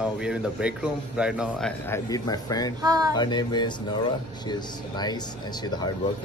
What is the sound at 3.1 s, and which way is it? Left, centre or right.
A man's voice, centre.